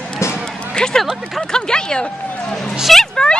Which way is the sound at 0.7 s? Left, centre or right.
Centre.